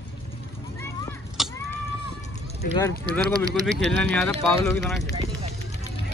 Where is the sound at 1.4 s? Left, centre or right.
Centre.